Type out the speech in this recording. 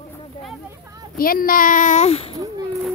Yan na.